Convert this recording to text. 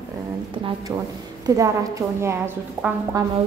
እንትናቸውን ትዳራቸውን የያዙት ቋንቋ።